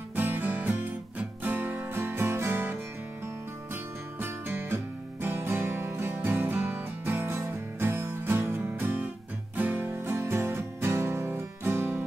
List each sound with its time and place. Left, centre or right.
0.1 s music: right